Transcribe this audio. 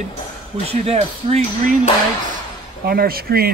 We should have three green lights on our screen.